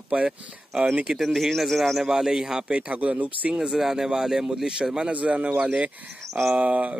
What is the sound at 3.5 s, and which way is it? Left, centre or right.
Speech, right.